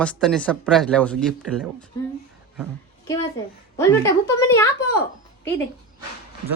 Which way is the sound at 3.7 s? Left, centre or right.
Centre.